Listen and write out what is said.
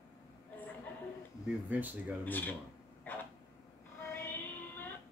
We eventually got to move on.